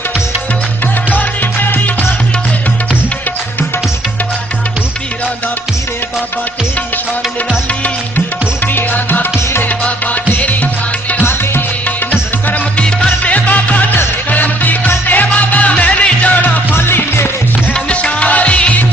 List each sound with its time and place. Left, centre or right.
1.1 s music: left
8.7 s music: left
10.4 s music: left
12.7 s music: centre
16.7 s music: left
17.7 s music: centre